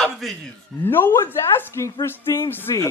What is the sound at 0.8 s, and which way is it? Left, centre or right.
A woman's voice, left.